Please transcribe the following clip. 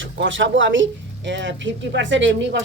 কষাবো আমি 50% এমনি।